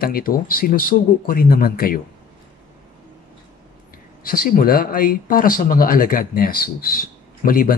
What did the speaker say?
Ito, sinusugo ko rin naman kayo. Sa simula ay para sa mga alagad ni Jesus. Maliban